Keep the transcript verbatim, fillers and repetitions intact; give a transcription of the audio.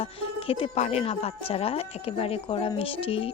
খেতে পারে না বাচ্চারা, একেবারে কড়া মিষ্টি।